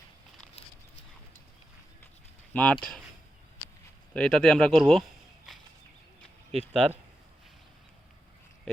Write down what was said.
মাঠ। তো এটাতে আমরা করব ইফতার।